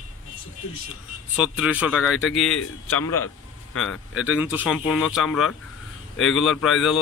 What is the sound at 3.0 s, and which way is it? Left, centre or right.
Speech, left.